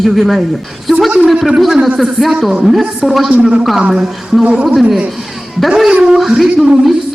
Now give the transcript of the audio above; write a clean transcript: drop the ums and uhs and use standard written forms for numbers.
Ювілеї. Сьогодні ми прибули на це свято не з порожніми руками. Новородини даруємо рідному місту.